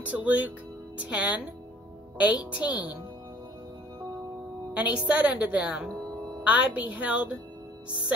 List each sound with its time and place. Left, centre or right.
0.0 s a woman's voice: centre
2.5 s a woman's voice: centre
4.7 s a woman's voice: centre